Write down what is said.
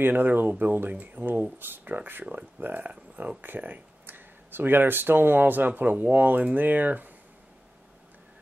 Another little building, a little structure like that. Okay. So we got our stone walls. I'll put a wall in there.